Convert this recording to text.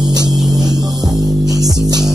(no speech)